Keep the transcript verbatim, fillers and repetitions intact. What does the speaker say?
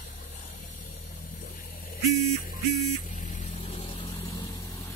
(no speech)